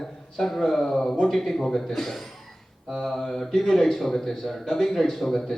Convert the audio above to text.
Sir, OTTಗೆ ಹೋಗುತ್ತೆ sir, TV rights ಹೋಗುತ್ತೆ sir, dubbing rights ಹೋಗುತ್ತೆ.